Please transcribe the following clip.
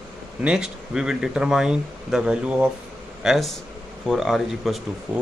Next we will determine the value of S for R is equals to 4.